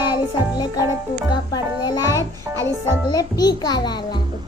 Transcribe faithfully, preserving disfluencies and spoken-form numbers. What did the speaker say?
आणि सगळीकडे तुका पडलेला आहेत आणि सगळे पी करायला.